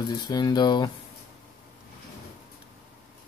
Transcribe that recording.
This window.